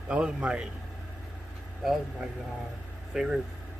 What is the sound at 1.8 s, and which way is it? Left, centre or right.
Speech, centre.